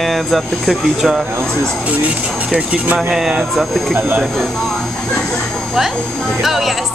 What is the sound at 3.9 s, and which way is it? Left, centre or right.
Speech, right.